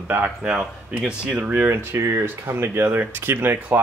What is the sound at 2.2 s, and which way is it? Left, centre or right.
Speech, right.